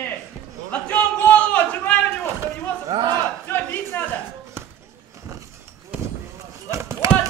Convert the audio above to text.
Локтем голову, отжимай у него, все, бить надо. Вот.